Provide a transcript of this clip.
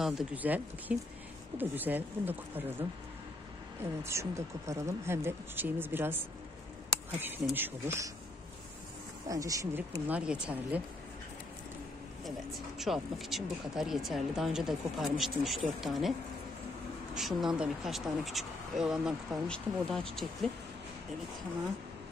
Da güzel. Bakayım. Bu da güzel. Bunu da koparalım. Evet, şunu da koparalım. Hem de çiçeğimiz biraz hafiflemiş olur. Bence şimdilik bunlar yeterli. Evet, çoğaltmak için bu kadar yeterli. Daha önce de koparmıştım 3-4 tane. Şundan da birkaç tane küçük olandan koparmıştım. O daha çiçekli. Evet, hemen.